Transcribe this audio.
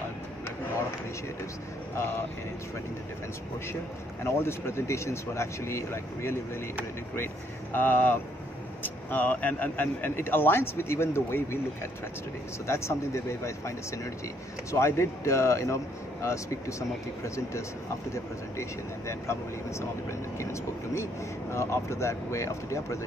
A lot of initiatives in strengthening the defense posture, and all these presentations were actually like really, really, really great. And it aligns with even the way we look at threats today. So that's something that where I find a synergy. So I did, speak to some of the presenters after their presentation, and then probably even some of the presenters came and spoke to me after that, after their presentation.